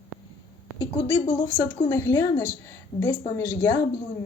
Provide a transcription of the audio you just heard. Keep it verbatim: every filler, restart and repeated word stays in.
І куди було в садку не глянеш, десь поміж яблунь.